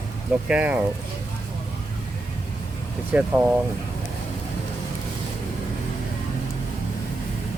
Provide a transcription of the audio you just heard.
นกแก้ว เชียทอง